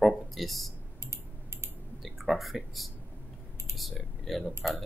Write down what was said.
Properties, the graphics is a yellow color.